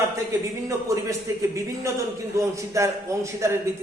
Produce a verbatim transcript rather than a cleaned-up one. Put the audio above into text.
থেকে, বিভিন্ন পরিবেশ থেকে বিভিন্ন জন কিন্তু অংশীদার অংশীদারের ভিত্তিতে।